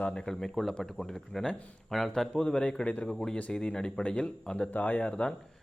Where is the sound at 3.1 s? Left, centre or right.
Centre.